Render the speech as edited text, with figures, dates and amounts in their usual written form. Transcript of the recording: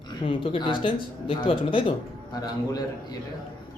চোখের ডিস্টেন্স দেখতে পাচ্ছ না, তাই তো? আর আঙ্গুলের এটা।